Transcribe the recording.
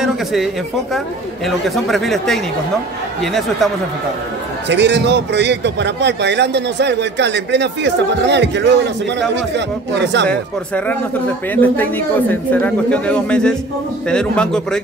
Que se enfoca en lo que son perfiles técnicos, ¿no? Y en eso estamos enfocados. Se viene un nuevo proyecto para Palpa, adelántonos algo, alcalde, en plena fiesta patronal, que luego de la semana turística ingresamos. Por cerrar nuestros expedientes técnicos, será cuestión de 2 meses tener un banco de proyectos.